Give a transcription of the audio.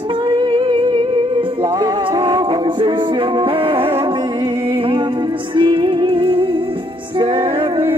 那台水相破面。